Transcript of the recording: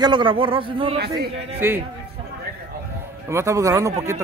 Ya lo grabó Rosy, ¿no, Rosy? Sí. Nomás estamos grabando un poquito.